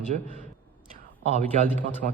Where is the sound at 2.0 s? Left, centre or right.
Right.